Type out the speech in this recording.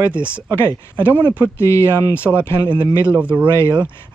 This. Okay, I don't want to put the solar panel in the middle of the rail.